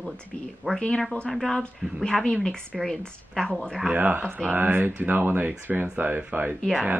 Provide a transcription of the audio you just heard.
To be working in our full-time jobs, we haven't even experienced that whole other half of things. I do not want to experience that if I can.